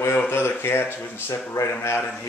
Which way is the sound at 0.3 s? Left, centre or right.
Left.